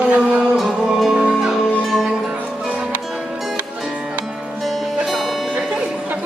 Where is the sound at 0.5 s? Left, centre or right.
Centre.